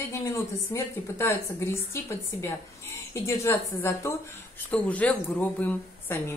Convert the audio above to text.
Минуты смерти пытаются грести под себя и держаться за то, что уже в гроб им самим.